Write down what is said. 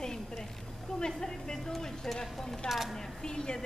Sempre, come sarebbe dolce raccontarne a figlia.